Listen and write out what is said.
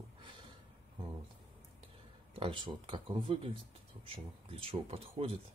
Вот. Дальше вот как он выглядит, в общем, для чего подходит.